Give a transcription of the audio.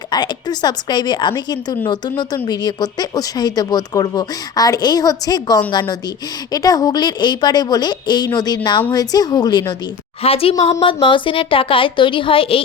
আর একটু সাবস্ক্রাইবে আমি কিন্তু নতুন নতুন ভিডিও করতে উৎসাহিত বোধ করব। আর এই হচ্ছে গঙ্গা নদী। এটা হুগলির এই পারে বলে এই নদীর নাম হয়েছে হুগলি নদী। হাজী মোহাম্মদ মহসিনের টাকায় তৈরি হয় এই।